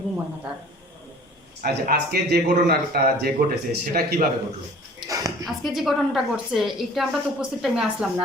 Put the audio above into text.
ঘুম হয় না তার। আচ্ছা, আজকে যে ঘটনাটা যে ঘটেছে সেটা কিভাবে ঘটলো? আজকে যে ঘটনাটা ঘটছে এটা আমরা তো উপস্থিত টাইমে আসলাম না।